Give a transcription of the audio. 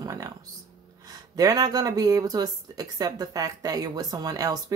Else. They're not going to be able to accept the fact that you're with someone else.